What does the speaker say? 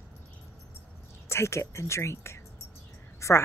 Take it and drink, for